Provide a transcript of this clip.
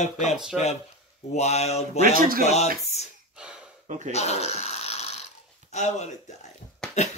Wild, wild thoughts. Okay. I want to die.